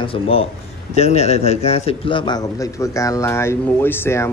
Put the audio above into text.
សម្បកអញ្ចឹងអ្នកដែលត្រូវការ 6 Plus បាទកុំភ្លេចធ្វើការ like មួយ share។